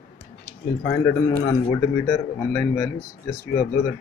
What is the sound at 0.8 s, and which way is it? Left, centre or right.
Speech, centre.